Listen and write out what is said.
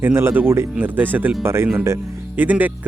എന്നുള്ളത് കൂടി നിർദ്ദേശത്തിൽ പറയുന്നുണ്ട്. ഇതിന്റെ